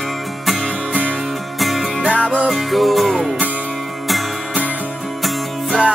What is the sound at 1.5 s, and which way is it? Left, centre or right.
Music, centre.